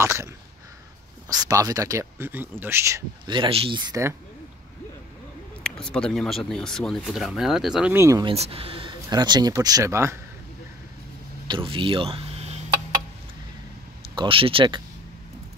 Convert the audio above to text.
Atchem. Spawy takie dość wyraziste. Pod spodem nie ma żadnej osłony pod ramę, ale to jest aluminium, więc raczej nie potrzeba. Truvio. Koszyczek.